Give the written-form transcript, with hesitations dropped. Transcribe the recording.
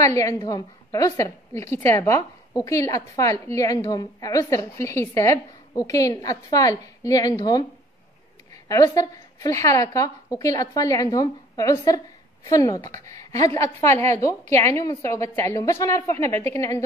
اللي عندهم عسر الكتابة، وكاين الأطفال اللي عندهم عسر في الحساب، وكاين الأطفال اللي عندهم عسر في الحركة، وكاين الأطفال اللي عندهم عسر في النطق. هاد الأطفال هادو كيعانيو من صعوبة التعلم. باش غنعرفوا حنا بعدا كان عندهم.